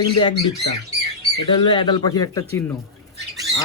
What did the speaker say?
কিন্তু এক বৃত্তা, এটা হলো অ্যাডাল্ট পাখির একটা চিহ্ন।